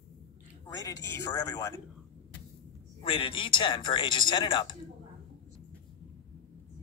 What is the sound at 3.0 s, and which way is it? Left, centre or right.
Speech, left.